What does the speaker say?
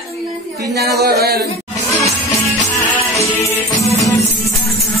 तीनजना गयो भइहाल्यो।